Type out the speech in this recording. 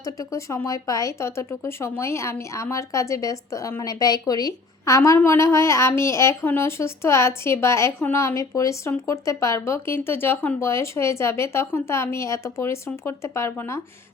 যতটুকু সময় পাই ততটুকু সময় আমি আমার কাজে ব্যস্ত মানে ব্যয় করি। আমার মনে হয় আমি এখনও সুস্থ আছি বা এখনও আমি পরিশ্রম করতে পারবো, কিন্তু যখন বয়স হয়ে যাবে তখন তো আমি এত পরিশ্রম করতে পারবো না।